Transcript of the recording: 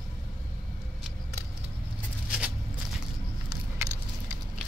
(no speech)